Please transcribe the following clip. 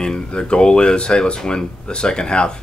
The goal is, hey, let's win the second half.